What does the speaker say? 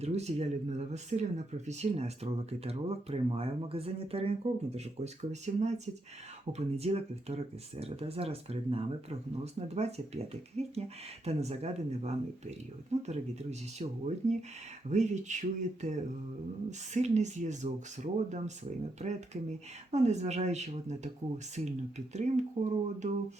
Друзі, я Людмила Васильівна, професійний астролог і таролог, приймаю в магазині Таро Інкогніто Жуковського 18 у понеділок, вівторок і середа. Зараз перед нами прогноз на 25 квітня та на загаданий вами період. Ну, дорогі друзі, сьогодні ви відчуєте сильний зв'язок з родом, своїми предками, ну, незважаючи от на таку сильну підтримку роду.